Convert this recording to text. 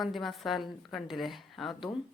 മന്തി മസാല കണ്ടില്ലേ, അതും.